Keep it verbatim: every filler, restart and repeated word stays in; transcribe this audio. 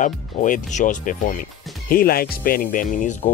Or at the shows performing. He likes spending them in his.